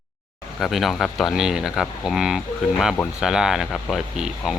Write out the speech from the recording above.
ครับพี่น้องครับตอนนี้นะครับ ผมขึ้นมาบนศาลานะครับ100 ปีของ